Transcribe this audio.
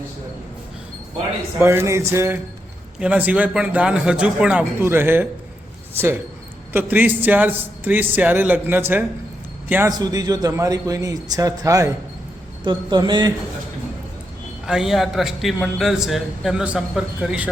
બરણી છે. એના સિવાય પણ દાન હજુ પણ આવતું રહે છે. તો 30/4, 30/4એ લગ્ન છે. ત્યાં સુધી જો તમારી કોઈની ઈચ્છા થાય તો તમે અહીંયા ટ્રસ્ટી મંડળ છે, એમનો સંપર્ક કરી શકો.